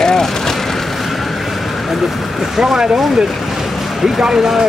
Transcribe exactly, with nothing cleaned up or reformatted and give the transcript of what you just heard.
Yeah. And the, the fellow that owned it, he got it out.